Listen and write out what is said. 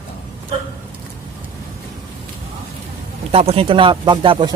Pagtapos nito na, pagtapos.